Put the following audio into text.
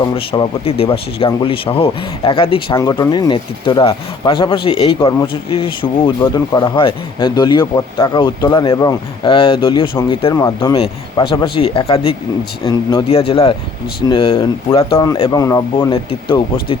কংগ্রেস সভাপতি দেবাশিস গাঙ্গুলি সহ একাধিক সাংগঠনিক নেতৃত্বরা। পাশাপাশি এই কর্মসূচির শুভ উদ্বোধন করা হয় দলীয় পতাকা উত্তোলন এবং দলীয় সঙ্গীতের মাধ্যমে। পাশাপাশি একাধিক নদিয়া জেলার পুরাতন এবং নব্য নেতৃত্ব উপস্থিত।